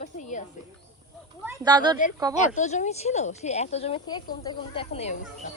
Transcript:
দাদুর কবর। এত জমি ছিল, সেই এত জমি থেকে কমতে কমতে এখন এই অবস্থা।